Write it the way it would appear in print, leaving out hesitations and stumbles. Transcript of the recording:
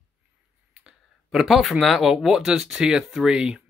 But apart from that, well, what does tier 3